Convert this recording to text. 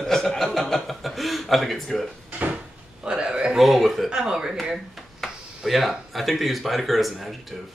I don't know. I think it's good. Whatever. Roll with it. I'm over here. But yeah, I think they use Baedeker as an adjective.